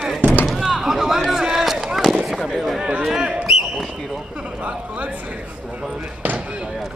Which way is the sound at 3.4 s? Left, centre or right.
Centre.